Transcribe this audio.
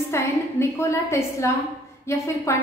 Einstein, Nikola Tesla या फिर।